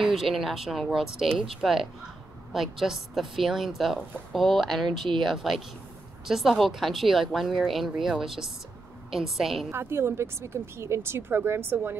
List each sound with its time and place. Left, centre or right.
0.0 s speech: centre
9.7 s speech: right